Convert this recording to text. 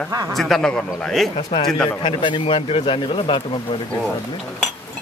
चिन्ता नगर्नु होला है, चिन्ता नगर्नु। खानेपानी मुहानतिर जाने बेला बाटोमा परेको हिसाबले।